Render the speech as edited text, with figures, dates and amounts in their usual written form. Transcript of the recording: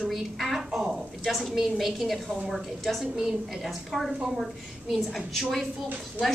Read at all. It doesn't mean making it homework. It doesn't mean it as part of homework. It means a joyful, pleasurable.